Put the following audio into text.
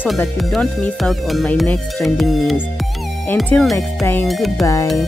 So that you don't miss out on my next trending news. Until next time, goodbye.